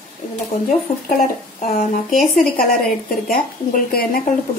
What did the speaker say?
இதில் கொஞ்சம் food colour, நான் கேசரி கலர் எடுத்திருக்கேன். உங்களுக்கு என்ன கலர்